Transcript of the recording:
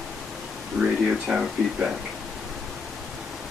Radio tower feedback.